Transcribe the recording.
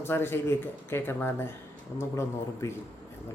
സംസാര ശൈലിയൊക്കെ കെ കരുണാകരനെ ഒന്നും കൂടെ ഒന്ന് ഓർമ്മിപ്പിക്കും.